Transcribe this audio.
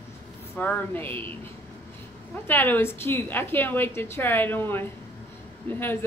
Furmaid. I thought it was cute. I can't wait to try it on. It has